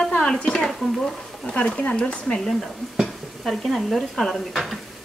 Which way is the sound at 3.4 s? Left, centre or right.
Centre.